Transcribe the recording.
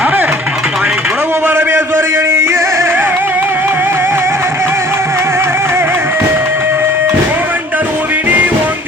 Ammani குலவு பரமேஸ்வரியனியே. கோவண்ட Rubini.